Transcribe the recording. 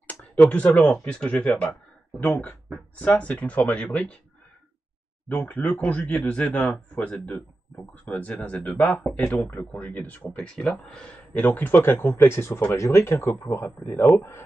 Donc tout simplement, puisque je vais faire, donc ça c'est une forme algébrique. Donc le conjugué de Z1 fois Z2, donc ce qu'on a de Z1, Z2 bar, est donc le conjugué de ce complexe qui est là. Et donc une fois qu'un complexe est sous forme algébrique, hein, comme vous pouvez rappeler là-haut,